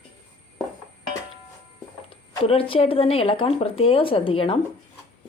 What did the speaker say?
തുടർച്ചയായിട്ട് തന്നെ ഇളക്കാൻ പ്രത്യേകം ശ്രദ്ധിക്കണം.